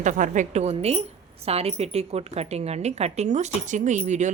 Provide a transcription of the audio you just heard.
అంత పర్ఫెక్ట్గా ఉంది. Sorry petticoat cutting అండి. కటింగ్, స్టిచ్చింగ్ ఈ వీడియో.